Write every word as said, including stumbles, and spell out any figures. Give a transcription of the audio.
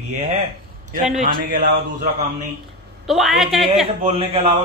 ये है सैंडविच। खाने के अलावा दूसरा काम नहीं। तो वो आया क्या क्या बोलने के अलावा।